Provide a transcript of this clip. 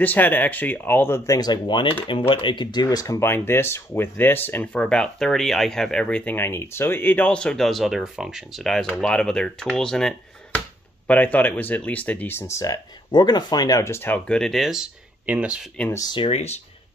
This had actually all the things I wanted, and what I could do is combine this with this, and for about 30, I have everything I need. So it also does other functions. It has a lot of other tools in it, but I thought it was at least a decent set. We're going to find out just how good it is in the series.